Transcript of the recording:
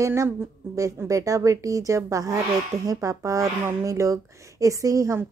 ना, बेटा बेटी जब बाहर रहते हैं, पापा और मम्मी लोग, ऐसे ही हम।